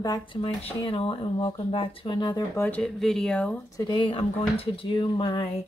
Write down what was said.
Back to my channel and welcome back to another budget video. Today I'm going to do my